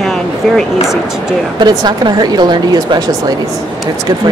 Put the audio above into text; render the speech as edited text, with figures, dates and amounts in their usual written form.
And very easy to do. But it's not going to hurt you to learn to use brushes, ladies. It's good for